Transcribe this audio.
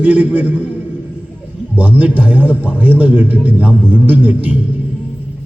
ഇന്ത്യയിലേക്ക് വരുന്നു. വന്നിട്ട് അയാൾ പറയുന്നത് കേട്ടിട്ട് ഞാൻ വീണ്ടും ഞെട്ടി.